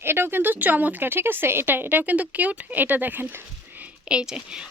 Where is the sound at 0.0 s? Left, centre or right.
Right.